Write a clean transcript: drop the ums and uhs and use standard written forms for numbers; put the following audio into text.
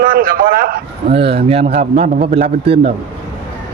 นอนก็บ่หลับ เออแม่นครับนอนบ่เป็นหลับเป็นตื่นดอก